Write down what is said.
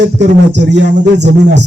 कर्मचारी यामध्ये जमीन.